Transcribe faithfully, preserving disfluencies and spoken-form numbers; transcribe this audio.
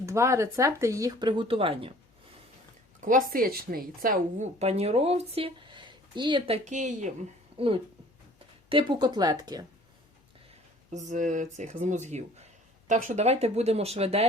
Два рецепти їх приготування. Класичний — це в паніровці, і такий, ну, типу котлетки з цих з мозгів. Так що давайте будемо швиденько.